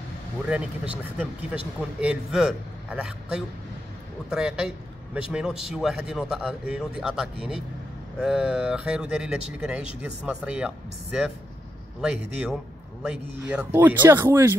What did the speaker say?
وراني كيفاش نخدم، كيفاش نكون éleveur على حقي وطريقي، باش ما ينوضش شي واحد ينوض ياتاكيني. خير دليل هادشي اللي كنعيشو ديال السماسريه بزاف، الله يهديهم، الله يرد بيهم. والتخويج.